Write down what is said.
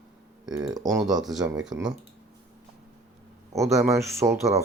Onu da atacağım yakında. O da hemen şu sol taraf.